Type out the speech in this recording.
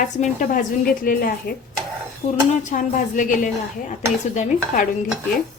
5 मिनिटं भाजून घेतलेले आहेत. पूर्ण छान भाजले गेलेलं आहे. आता हे सुद्धा मी काढून घेते.